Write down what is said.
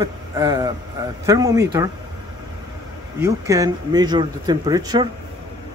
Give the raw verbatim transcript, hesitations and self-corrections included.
A, a thermometer, you can measure the temperature.